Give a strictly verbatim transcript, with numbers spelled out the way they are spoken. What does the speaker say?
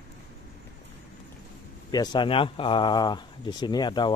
Biasanya uh, di sini ada.